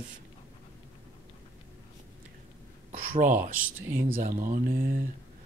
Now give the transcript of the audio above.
Crossed. این زمان.